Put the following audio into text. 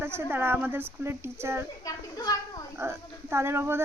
আছে, তারা আমাদের স্কুলের টিচার, তাদের অবদান।